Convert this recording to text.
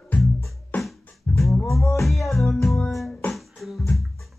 Como moría lo nuestro.